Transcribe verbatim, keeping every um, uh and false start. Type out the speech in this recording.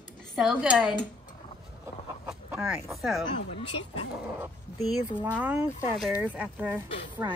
So good. All right, so these long feathers at the front.